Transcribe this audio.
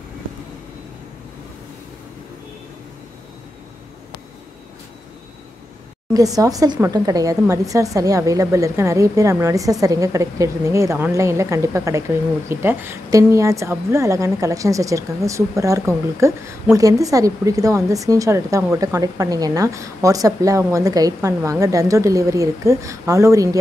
இங்கே soft silk மட்டும் கிடையாது, மடிசார் சாரி அவைலபிள் இருக்குது. நிறைய பேர் மடிசார் சாரி எங்கே கிடைக்க கேட்டிருந்தீங்க. இது ஆன்லைனில் கண்டிப்பாக கிடைக்கும். உங்ககிட்ட 10 யார்ட்ஸ் அவ்வளோ அழகான கலெக்ஷன்ஸ் வச்சுருக்காங்க. சூப்பராக இருக்கும். உங்களுக்கு எந்த சாரி பிடிக்குதோ வந்து ஸ்க்ரீன்ஷாட் எடுத்து அவங்ககிட்ட கான்டெக்ட் பண்ணிங்கன்னா வாட்ஸ்அப்பில் அவங்க வந்து கைட் பண்ணுவாங்க. டன்சோ டெலிவரி இருக்குது. All over India.